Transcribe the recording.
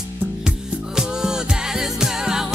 Ooh, that is where I.